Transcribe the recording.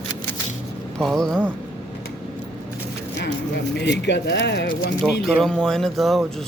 Pahalı değil mi? Ha, Amerika'da 1 million. Doktora Muayene daha ucuz.